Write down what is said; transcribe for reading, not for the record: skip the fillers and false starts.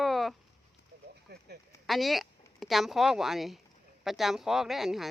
อันนี้ประจำคอกบ่อันนี้ ประจำคอกเด้อันนี้ค่ะ